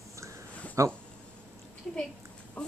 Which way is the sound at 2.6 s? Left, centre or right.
Centre.